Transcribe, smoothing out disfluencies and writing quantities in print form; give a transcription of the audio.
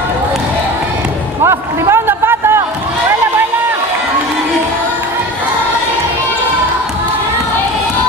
Oh, rebound na Pato. Wala, wala.